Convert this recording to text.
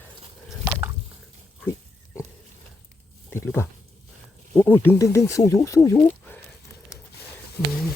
เฮ้ย ติดหรือเปล่า โอ้ยดึงดึงดึงสู้อยู่สู้อยู่